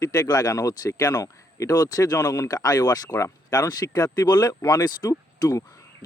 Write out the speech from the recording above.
Tag লাগানো হচ্ছে কেন? এটা হচ্ছে জনগণকে আইওয়াশ করা। কারণ শিক্ষার্থী বললে 1:2।